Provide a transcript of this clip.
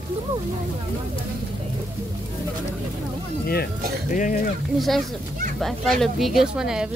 Yeah. This is by far the biggest one I ever